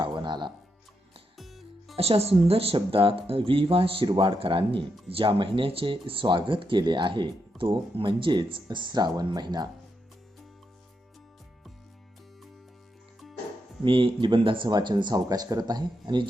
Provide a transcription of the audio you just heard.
श्रावण आला. अशा सुंदर शब्दात विवा शिरवाडकरांनी ज्या महिन्याचे स्वागत केले आहे तो म्हणजेच श्रावण महिना. मी निबंधाचं वाचन सावकाश करत आहे आणि.